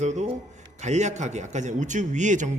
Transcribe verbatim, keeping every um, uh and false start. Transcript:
도 간략하게 아까 전에 우측 위에 정도.